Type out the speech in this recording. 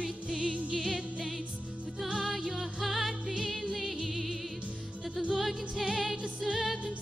Everything give thanks with all your heart, believe that the Lord can take a circumstance.